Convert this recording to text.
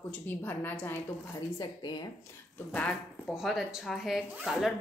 कुछ भी भरना चाहें तो भर ही सकते हैं। तो बैग बहुत अच्छा है, कलर।